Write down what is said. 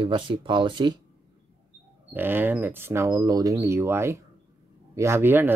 Privacy policy. Then it's now loading the UI. We have here an